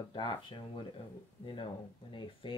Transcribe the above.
Adoption, with you know, when they fail.